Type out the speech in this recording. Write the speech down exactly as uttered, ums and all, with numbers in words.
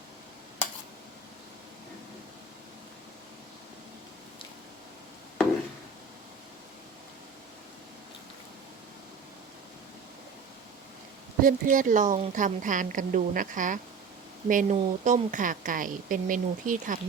เพื่อนๆลองทำทานกันดูนะคะ เมนูต้มข่าไก่เป็นเมนูที่ทำ